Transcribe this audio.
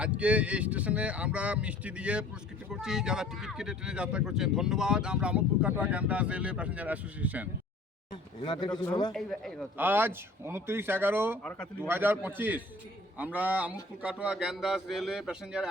আজকে এই স্টেশনে আমরা মিষ্টি দিয়ে পুরস্কৃত করছি যারা টিকিট কেটে ট্রেনে যাত্রা করছেন। ধন্যবাদ। আমরা Amodpur Katwa Jnanadas railway passenger association. আজ 29/11/2025 আমরা আমোদপুর কাটোয়া জ্ঞানদাস রেলওয়ে প্যাসেঞ্জার।